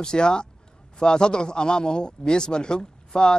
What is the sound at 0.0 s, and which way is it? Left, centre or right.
A man's voice, left.